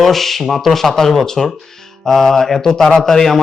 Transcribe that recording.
বয়স মাত্র 27 বছর। এত তাড়াতাড়ি।